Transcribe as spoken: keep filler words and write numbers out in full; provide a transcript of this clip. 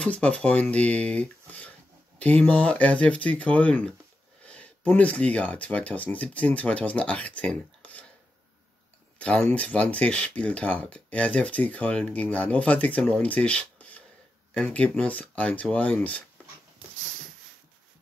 Fußballfreunde, Thema R S F C Köln, Bundesliga zweitausendsiebzehn zweitausendachtzehn, dreiundzwanzigster Spieltag, R S F C Köln gegen Hannover sechsundneunzig, Ergebnis eins zu eins.